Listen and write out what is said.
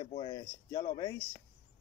Pues ya lo veis.